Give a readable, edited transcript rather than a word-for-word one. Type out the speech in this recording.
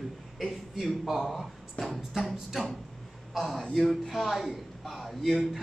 If you are, stomp, stomp, stomp. Are you tired? Are you